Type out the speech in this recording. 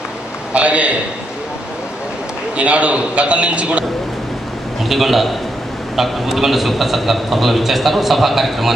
అలాగే ఈనాడు గతం నుంచి కూడా ముదిగొండ డాక్టర్ ముదిగొండ శివప్రసాద్ గారు త్వరలో ఇచ్చేస్తారు సభా కార్యక్రమాన్ని.